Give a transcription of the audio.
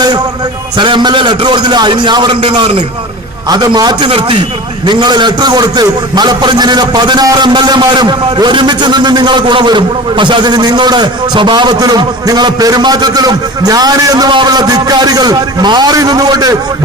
പറഞ്ഞത്? ചില MLA letter കൊടുത്തില്ല, ഇനി ഞാൻ ഇവിടെ ഉണ്ടെന്ന് പറഞ്ഞു. അത് മാറ്റി നിർത്തി നിങ്ങൾ ലെറ്റർ കൊടുത്ത് മലപ്പുറം ജില്ലയിലെ 16 MLA-മാരും ഒരുമിച്ച് നിന്ന് നിങ്ങളെ കൂടെ വരും. പക്ഷെ അതിന് നിങ്ങളുടെ സ്വഭാവത്തിലും നിങ്ങളെ പെരുമാറ്റത്തിലും ഞാൻ എന്ന് ഭാവമുള്ള ധിക്കാരികൾ മാറി നിന്നുകൊണ്ട്.